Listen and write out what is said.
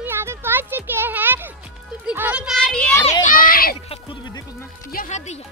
यहाँ पे पहुंच चुके हैं। तू दिखा। अरे हम तो दिखा, खुद भी देख उसमें। यहाँ दिया।